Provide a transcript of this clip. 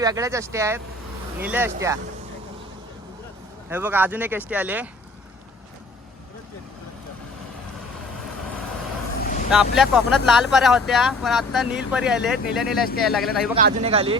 वेगळ्याच एसटी आहेत, निळ्या एसट्या. हे बघा, अजून एक एसटी आले. तर आपल्या कोकणात लाल पऱ्या होत्या, पण आता नीलपरी आले, निळ्या निळ्या एसटी यायला लागल्या. हे बघा, अजून एक आली.